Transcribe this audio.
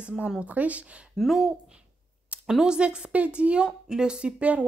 En Autriche, nous expédions le super.